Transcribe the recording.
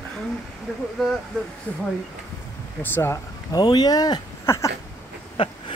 Look what that looks like. What's that? Oh yeah.